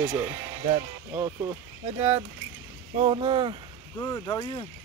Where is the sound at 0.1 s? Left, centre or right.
Centre.